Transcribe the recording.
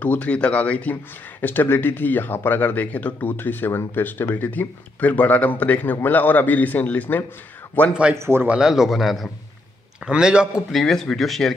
23 तक आ गई थी, स्टेबिलिटी थी। यहाँ पर अगर देखें तो 237 पे स्टेबिलिटी थी, फिर बड़ा डंप देखने को मिला और अभी रिसेंटली इसने 154 वाला लो बनाया था। हमने जो आपको previous video share